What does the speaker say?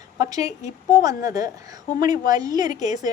പക്ഷേ ഇപ്പോൾ വന്നത് ഉമ്മണി വലിയൊരു കേസ്.